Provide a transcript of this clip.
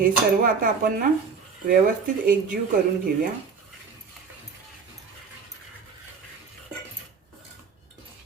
हे सर्व आता आपण ना व्यवस्थित एकजीव करून घेऊया.